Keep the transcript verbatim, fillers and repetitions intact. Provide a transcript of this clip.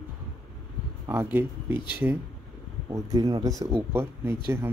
आगे पीछे और ग्रीन वाले से ऊपर नीचे हम।